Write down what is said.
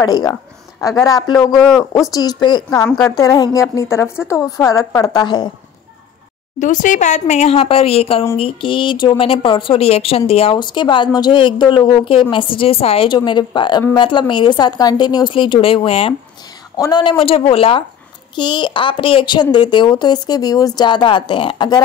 पड़ेगा। अगर आप लोग उस चीज़ पे काम करते रहेंगे अपनी तरफ से तो फ़र्क पड़ता है। दूसरी बात मैं यहाँ पर ये करूँगी कि जो मैंने परसों रिएक्शन दिया उसके बाद मुझे एक दो लोगों के मैसेजेस आए जो मेरे साथ कंटिन्यूसली जुड़े हुए हैं। उन्होंने मुझे बोला कि आप रिएक्शन देते हो तो इसके व्यूज़ ज़्यादा आते हैं, अगर